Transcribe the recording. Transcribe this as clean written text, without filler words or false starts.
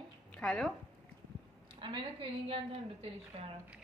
Kalo? Almeina keuning gel 30 ish.